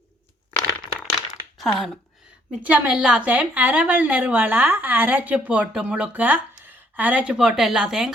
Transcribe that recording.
காணும். மிச்சம் எல்லாத்தையும் அரவல் நெருவலாக அரைச்சி போட்டு முழுக்க அரைச்சி போட்டு எல்லாத்தையும்.